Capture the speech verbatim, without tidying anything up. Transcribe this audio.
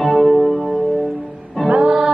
Bye.